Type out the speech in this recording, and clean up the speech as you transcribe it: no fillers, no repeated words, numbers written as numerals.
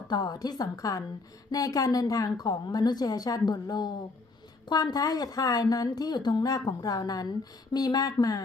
ต่อที่สำคัญในการเดินทางของมนุษยชาติบนโลก ความท้าทายนั้นที่อยู่ตรงหน้าของเรานั้นมีมากมาย